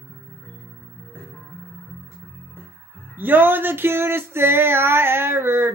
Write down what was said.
You're the cutest thing I ever.